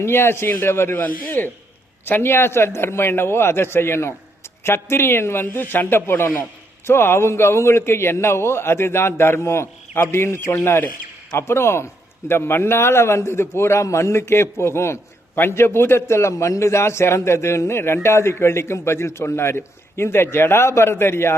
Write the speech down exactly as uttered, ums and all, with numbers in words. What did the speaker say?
சன்னியாசின்றவர் வந்து சன்னியாச தர்மம் என்னவோ அதை செய்யணும். சத்திரியன் வந்து சண்டை போடணும். ஸோ அவங்க அவங்களுக்கு என்னவோ அதுதான் தர்மம் அப்படின்னு சொன்னார். அப்புறம் இந்த மண்ணால் வந்தது பூரா மண்ணுக்கே போகும், பஞ்சபூதத்தில் மண்ணு தான் சிறந்ததுன்னு ரெண்டாவது கேள்விக்கும் பதில் சொன்னார். இந்த ஜடாபரதர் யார்?